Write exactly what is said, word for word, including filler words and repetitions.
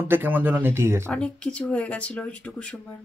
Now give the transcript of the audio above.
মধ্যে কেমন যেন নেতিয়ে গেছে। অনেক কিছু হয়ে গেছিল ওইটুকু সময়।